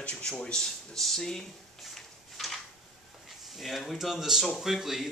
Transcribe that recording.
Answer choice is C. And we've done this so quickly.